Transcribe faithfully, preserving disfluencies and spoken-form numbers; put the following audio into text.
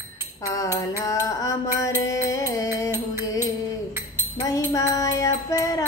आल्हा अमर हुए। महिमा अपरा।